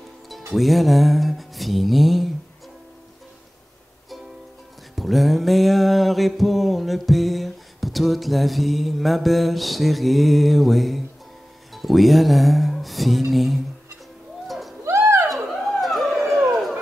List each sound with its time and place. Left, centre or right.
0.5 s mantra: centre
4.9 s mantra: centre
11.7 s music: centre
14.9 s a sound: right
15.2 s dog: centre